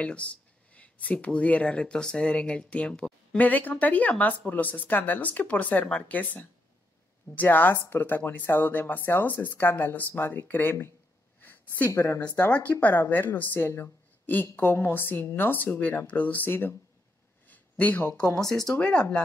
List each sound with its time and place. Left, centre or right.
0.0 s speech: centre
11.9 s a woman's voice: left
12.4 s speech: left